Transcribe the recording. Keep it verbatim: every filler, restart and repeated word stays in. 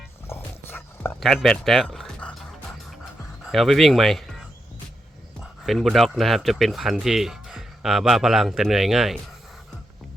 ชาร์จแบตแล้ว เดี๋ยวไปวิ่งใหม่ เป็นบูลด็อกนะครับ จะเป็นพันธุ์ที่ อ่าบ้าพลังแต่เหนื่อยง่าย